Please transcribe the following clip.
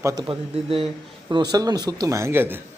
பார்த்து பார்த்து இது இது ஒரு செல்லுன்னு சுற்றுமே, எங்கே அது?